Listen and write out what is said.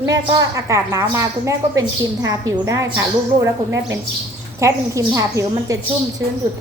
แม่ก็อากาศหนาวมาคุณแม่ก็เป็นครีมทาผิวได้ค่ะลูบๆแล้วคุณแม่เป็นใช้เป็นครีมทาผิวมันจะชุ่มชื้นอยู่